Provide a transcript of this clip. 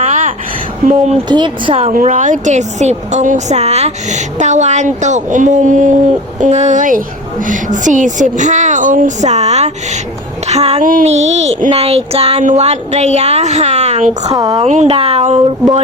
มุมทิศ 270 องศา ตะวันตกมุมเงย 45 องศา ทั้งนี้ในการวัดระยะห่างของดาวบน